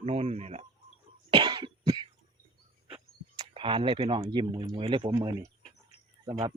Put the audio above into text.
นุ่นนี่แหละ ผ่านเลยพี่น้องยิ้มหมวยๆเลยผมมื้อนี้ สำหรับ